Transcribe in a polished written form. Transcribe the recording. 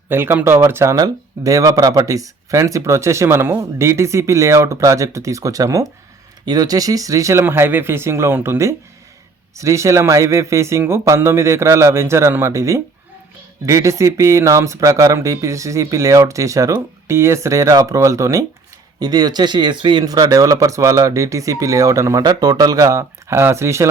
Welcome to our channel Deva Properties. Friends, ఇప్పుడు వచ్చేసి మనము DTCP layout project తీసుకొచ్చాము. ఇది వచ్చేసి శ్రీశైలం హైవే ఫేసింగ్లో ఉంటుంది. శ్రీశైలం హైవే ఫేసింగ్ 19 ఎకరాల వెంచర్ అనమాట. ఇది డిటిసిపి నామ్స్ ప్రకారం డిటిసిపి లేఅవుట్ చేశారు, టీఎస్ రేరా అప్రూవల్తోని. ఇది వచ్చేసి SV infra developers వాళ్ళ డిటిసిపి లేఅవుట్ అనమాట. టోటల్గా శ్రీశైలం.